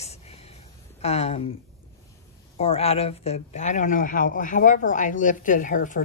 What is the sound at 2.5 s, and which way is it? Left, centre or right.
Speech, centre.